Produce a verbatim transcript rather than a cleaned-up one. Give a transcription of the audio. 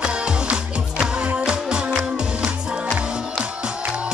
It's bottle time.